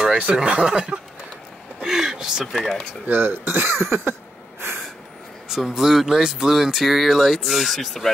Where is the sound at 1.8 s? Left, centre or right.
Centre.